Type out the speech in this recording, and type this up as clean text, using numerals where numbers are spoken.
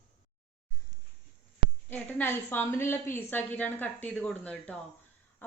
ഏട്ടൻ അൽഫാമിനുള്ള പീസാക്കിയിട്ടാണ് കട്ട് ചെയ്ത് കൊടുക്കുന്നത് കേട്ടോ.